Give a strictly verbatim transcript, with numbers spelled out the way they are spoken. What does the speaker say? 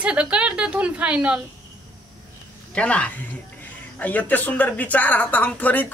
छै तऽ कर देथुन फाइनल। केना? एते सुंदर विचार है तऽ हम थोड़ी।